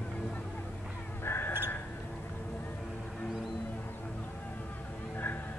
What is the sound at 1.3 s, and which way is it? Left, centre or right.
Crow, left.